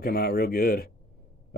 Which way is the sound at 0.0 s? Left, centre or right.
Left.